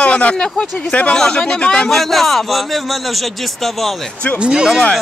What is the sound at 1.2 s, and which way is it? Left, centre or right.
Speech, centre.